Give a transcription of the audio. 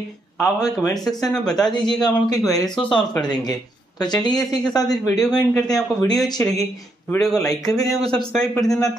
आप हमें comment section में बता दीजिएगा, हम आपकी क्वेरीज को सॉल्व कर देंगे। तो चलिए इसी के साथ इस वीडियो को एंड करते हैं। आपको वीडियो अच्छी लगी वीडियो को लाइक करके चैनल को सब्सक्राइब कर देना।